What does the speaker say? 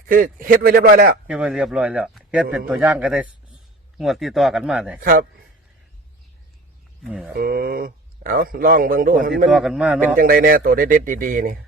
คือเฮ็ดไว้เรียบร้อยแล้ว เฮ็ดไว้เรียบร้อยแล้วเฮ็ดเป็นตัวอย่างก็ได้งวดที่ต่อกันมาเนี่ย ครับ นี่ล่ะ เอาลองเบิ่งดู งวดที่ต่อกันมาเนาะ เป็นจังไดแน่ตัวเด็ดๆดีๆนี่